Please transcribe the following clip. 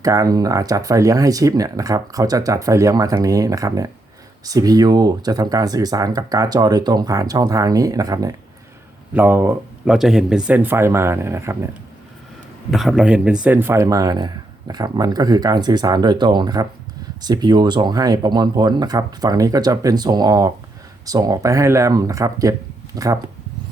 การจัดไฟเลี้ยงให้ชิปเนี่ยนะครับเขาจะจัดไฟเลี้ยงมาทางนี้นะครับเนี่ย CPU จะทำการสื่อสารกับการ์ดจอโดยตรงผ่านช่องทางนี้นะครับเนี่ย เราจะเห็นเป็นเส้นไฟมาเนี่ยนะครับเนี่ย นะครับเราเห็นเป็นเส้นไฟมาเนี่ยนะครับมันก็คือการสื่อสารโดยตรงนะครับ CPU ส่งให้ประมวลผลนะครับ ฝั่งนี้ก็จะเป็นส่งออกไปให้แรมนะครับ เก็บนะครับ